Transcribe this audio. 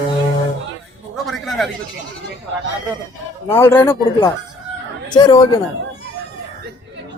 4 ரூபாய்னா கொடுக்கலாம். சரி, ஓகேண்ணா.